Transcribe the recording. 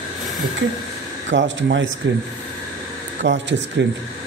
Okay, cast my screen, cast screen.